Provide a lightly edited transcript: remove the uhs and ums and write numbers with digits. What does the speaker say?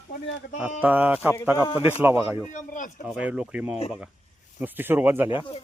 आता कापता कापता दिसला बघा ह्यो. हा काय लोकरी मावा बघा, नुसती सुरुवात झाली हा.